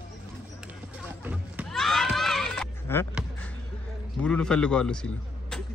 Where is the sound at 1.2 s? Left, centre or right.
Centre.